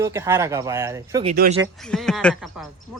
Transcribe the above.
કે હારા કપા આયા છે. શું કીધું હશે? નહીં, હારા કપા.